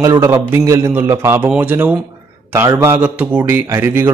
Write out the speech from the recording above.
തങ്ങളുടെ റബ്ബിങ്കൽ നിന്നുള്ള പാപമോചനവും താഴ്ഭാഗത്തുകൂടി അരുവികൾ.